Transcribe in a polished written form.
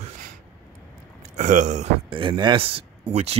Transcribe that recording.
And that's what